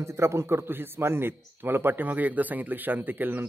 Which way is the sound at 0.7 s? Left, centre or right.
Right.